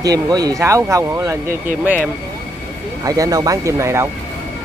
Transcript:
Chim của dì Sáu không, không lên chim mấy em. Ở trên đâu bán chim này đâu.